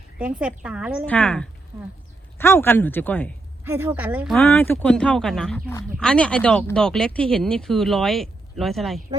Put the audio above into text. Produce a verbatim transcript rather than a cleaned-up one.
แดงแสบตาเลยเลย ค่ะ ค่ะ เท่ากันเหรอเจ๊ก้อย ให้เท่ากันเลยค่ะ ว้ายทุกคนเท่ากันนะ อันเนี้ยไอ้ดอกดอกเล็กที่เห็นนี่คือร้อยร้อยเท่าไหร่